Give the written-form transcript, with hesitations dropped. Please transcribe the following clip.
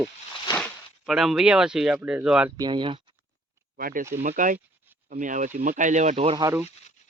પણ આમ વૈયા છીએ આપણે. જો આરતી અહીંયા વાટે છે મકાઈ, અમે આવે છે મકાઈ લેવા ઢોર સારું.